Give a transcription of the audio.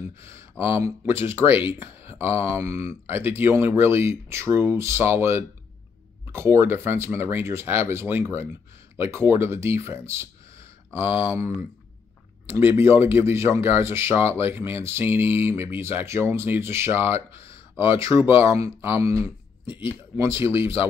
Which is great. I think the only really true, solid core defenseman the Rangers have is Lindgren, like core to the defense. Maybe you ought to give these young guys a shot, like Mancini. Maybe Zach Jones needs a shot. Trouba, once he leaves, I